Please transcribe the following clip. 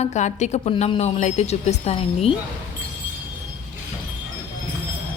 కార్తీక పున్నం నోములు అయితే చూపిస్తానండి.